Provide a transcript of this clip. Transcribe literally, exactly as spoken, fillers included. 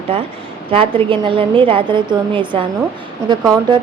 రాత్రి గిన్నెలన్నీ రాత్రి తోమేశాను. ఇంకా కౌంటర్.